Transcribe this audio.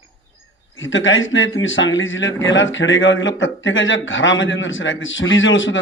इथं काहीच नाही. तुम्ही सांगली जिल्ह्यात गेलात, खेडेगावात गेला, प्रत्येकाच्या घरामध्ये नर्सरी, अगदी चुलीजवळ सुद्धा.